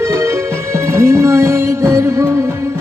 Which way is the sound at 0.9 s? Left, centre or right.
Right.